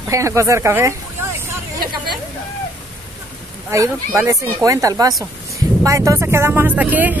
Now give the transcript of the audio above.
Vayan a cocer café. ¿Y el café? Ahí vale 50 el vaso. Va, entonces quedamos hasta aquí.